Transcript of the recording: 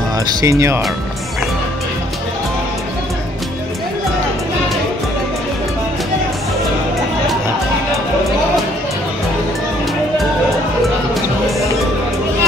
Senior.